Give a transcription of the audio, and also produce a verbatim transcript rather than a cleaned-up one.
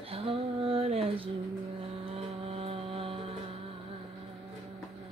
Lord, as you rise.